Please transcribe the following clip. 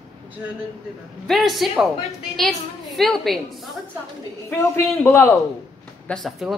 Diyan, di ba? Very simple. It's Philippines. Bakit sa akin may Philippine Bulalo. That's a Philippine.